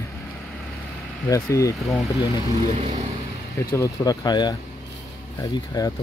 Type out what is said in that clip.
वैसे ही एक राउंड लेने के लिए। फिर चलो थोड़ा खाया, हैवी खाया तो।